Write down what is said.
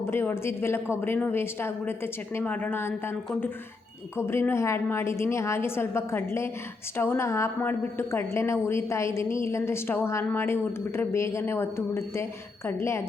ಕೊಬ್ಬರಿ ಒಡೆದಿದ್ವೆಲ್ಲ, ಕೊಬ್ಬರಿನೂ ವೇಸ್ಟ್ ಆಗಿಬಿಡುತ್ತೆ, ಚಟ್ನಿ ಮಾಡೋಣ ಅಂತ ಅಂದ್ಕೊಂಡು ಕೊಬ್ಬರಿನೂ ಆ್ಯಡ್ ಮಾಡಿದ್ದೀನಿ. ಹಾಗೆ ಸ್ವಲ್ಪ ಕಡಲೆ ಸ್ಟವ್ನ ಆಫ್ ಮಾಡಿಬಿಟ್ಟು ಕಡಲೆನ ಹುರಿತಾ ಇದ್ದೀನಿ. ಇಲ್ಲಾಂದರೆ ಸ್ಟವ್ ಆನ್ ಮಾಡಿ ಹುರಿದ್ಬಿಟ್ರೆ ಬೇಗನೆ ಹೊತ್ತು ಬಿಡುತ್ತೆ ಕಡಲೆ.